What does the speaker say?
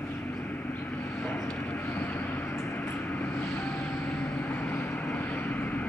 (no speech)